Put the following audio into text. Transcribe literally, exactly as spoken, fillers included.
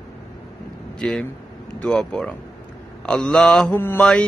যে দোয়া পড়া। আল্লাহুম্মা।